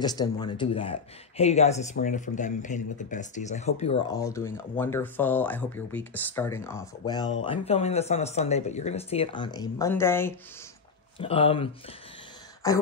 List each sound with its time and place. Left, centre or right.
0.0 s speech: centre